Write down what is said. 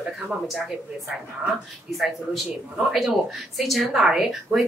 တခါမှမကြားခဲ့ဘူးတဲ့ဆိုင်ပါဒီဆိုင်ဆိုလို့ရှိရင်ပေါ့နော်။အဲ့ကြောင့်မို့စိတ်ချမ်းသာတယ်ဝယ်။